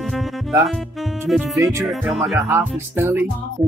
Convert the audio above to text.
tá? Jimmy Adventure é uma garrafa Stanley com